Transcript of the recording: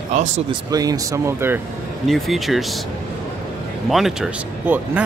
Also displaying some of their new features, monitors. Well, not